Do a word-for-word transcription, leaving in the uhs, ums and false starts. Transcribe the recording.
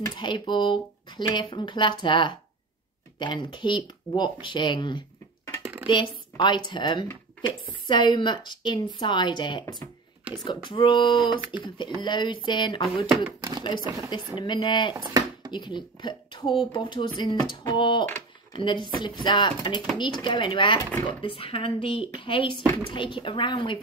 Table clear from clutter? Then keep watching. This item fits so much inside it. It's got drawers, you can fit loads in. I will do a close-up of this in a minute. You can put tall bottles in the top and then it slips up. And if you need to go anywhere, it's got this handy case. You can take it around with